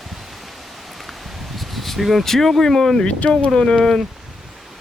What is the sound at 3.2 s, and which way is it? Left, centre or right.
Speech, left.